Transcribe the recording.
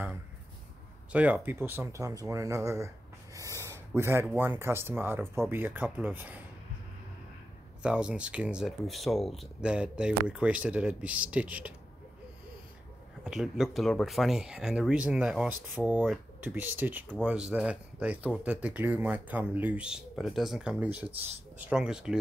So yeah, people sometimes want to know. We've had one customer out of probably a couple of thousand skins that we've sold that they requested that it be stitched. It looked a little bit funny, and the reason they asked for it to be stitched was that they thought that the glue might come loose, but it doesn't come loose. It's the strongest glue.